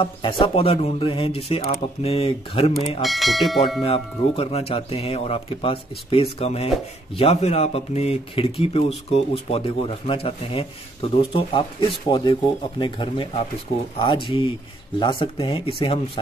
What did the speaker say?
आप ऐसा पौधा ढूंढ रहे हैं जिसे आप अपने घर में आप छोटे पॉट में आप ग्रो करना चाहते हैं और आपके पास स्पेस कम है, या फिर आप अपनी खिड़की पे उस पौधे को रखना चाहते हैं, तो दोस्तों आप इस पौधे को अपने घर में आप इसको आज ही ला सकते हैं। इसे हम